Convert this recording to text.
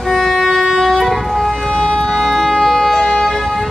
(no speech)